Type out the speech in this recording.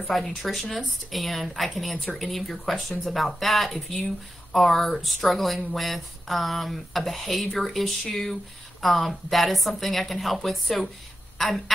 Certified nutritionist, and I can answer any of your questions about that. If you are struggling with a behavior issue, that is something I can help with. So I'm